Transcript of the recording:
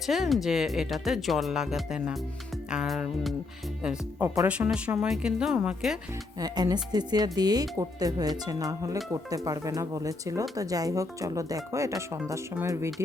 যে এটাতে জল লাগাতে না। আর অপারেশনের সময় কিন্তু আমাকে অ্যানেস্থেসিয়া দিয়েই করতে হয়েছে, না হলে করতে পারবে না বলেছিল। তো যাই হোক, চলো দেখো এটা সন্ধ্যার সময়ের ভিডিও।